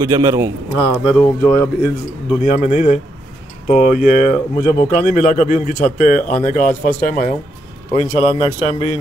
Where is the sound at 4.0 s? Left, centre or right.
Left.